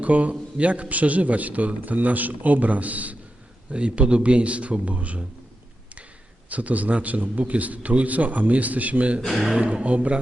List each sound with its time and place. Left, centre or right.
0.0 s a man's voice: right
3.7 s a man's voice: right
6.5 s a man's voice: right
9.2 s speech: centre
9.5 s speech: right